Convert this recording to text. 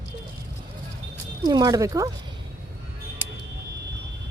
ನೀವು ಮಾಡಬೇಕು.